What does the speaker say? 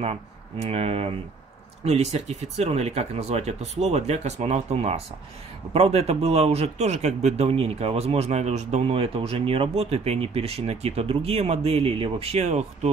Ну или сертифицирована, или как назвать это слово, для космонавтов НАСА. Правда, это было уже тоже как бы давненько, возможно, уже давно это уже не работает, и они перешли на какие-то другие модели, или вообще кто